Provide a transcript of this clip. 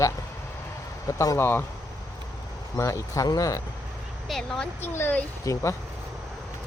ละก็ต้องรอมาอีกครั้งหน้า แดดร้อนจริงเลย จริงปะ?